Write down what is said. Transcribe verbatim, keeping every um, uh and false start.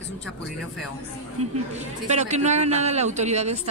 Es un chapulineo feo. Sí, pero que no haga nada la autoridad estatal.